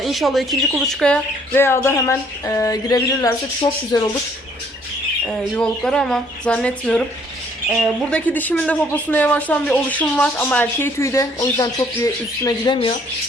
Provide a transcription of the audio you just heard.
İnşallah ikinci kuluçkaya veya da hemen girebilirlerse çok güzel olur yuvalıkları ama zannetmiyorum. Buradaki dişimin de poposunda yavaştan bir oluşum var ama erkeği tüyde. O yüzden çok bir üstüne gidemiyor.